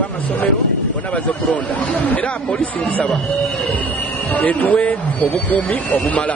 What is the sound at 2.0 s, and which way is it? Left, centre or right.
Speech, left.